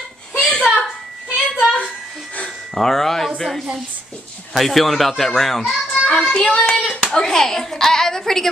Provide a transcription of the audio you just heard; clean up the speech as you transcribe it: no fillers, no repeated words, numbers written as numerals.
Hands up! Hands up! All right. That was so intense. How you feeling about that round? I'm feeling okay. I have a pretty good